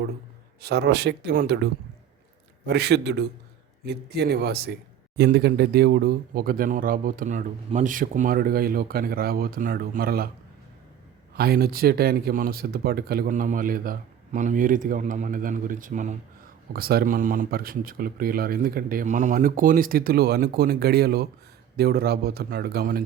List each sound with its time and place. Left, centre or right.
0.6 s a man's voice: right
11.3 s a man's voice: right